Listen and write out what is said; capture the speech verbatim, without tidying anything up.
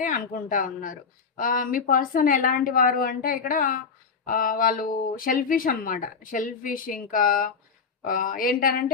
అనుకుంటా ఉన్నారు. మీ పర్సన్ ఎలాంటి వారు అంటే ఇక్కడ వాళ్ళు షెల్ఫిష్ అనమాట. షెల్ఫిష్ ఇంకా ఏంటనంటే.